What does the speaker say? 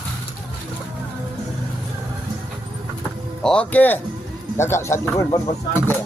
Okey. Kakak satu, dua, tiga.